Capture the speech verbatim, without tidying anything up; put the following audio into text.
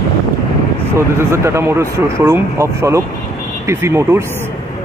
So this is the Tata Motors showroom of Salak, T C Motors.